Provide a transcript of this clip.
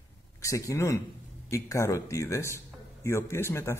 Ξεκινούν οι καροτίδες, οι οποίες μεταφέρουν.